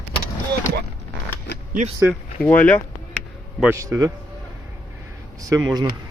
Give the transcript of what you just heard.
Опа! І все. Вуаля. Бачите, да? Все можна.